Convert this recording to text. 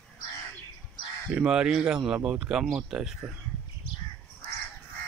बीमारियों का हमला बहुत कम होता है इस पर।